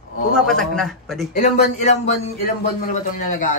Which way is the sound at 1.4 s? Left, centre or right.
Left.